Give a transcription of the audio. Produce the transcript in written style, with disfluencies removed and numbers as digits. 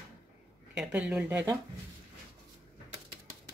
كيعطي اللون لهذا.